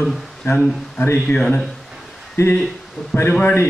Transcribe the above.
ഞാൻ അറിയിക്കുകയാണ്. ഈ പരിപാടി.